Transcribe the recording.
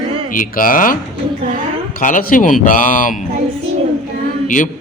ఇక కలిసి ఉంటాం. కలిసి ఉంటాం.